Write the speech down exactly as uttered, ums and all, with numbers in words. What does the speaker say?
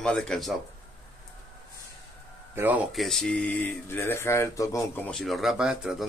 Más descansado. Pero vamos, que si le dejas el tocón como si lo rapas, tratando